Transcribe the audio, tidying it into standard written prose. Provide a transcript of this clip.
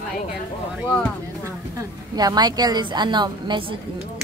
Yeah, Michael is ano, message.